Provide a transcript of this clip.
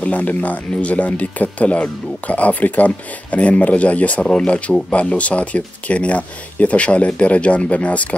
አየርላንድና ኒውዚላንድ ይከተላሉ። ከአፍሪካም እኔን መረጃ እየሰራሁላችሁ ባለው ሰዓት ኬንያ የተሻለ ደረጃን በመያዝ።